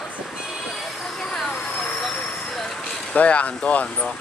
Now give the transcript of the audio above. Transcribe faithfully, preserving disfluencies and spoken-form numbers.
那边还有那个舞龙舞狮的。对啊，很多很多。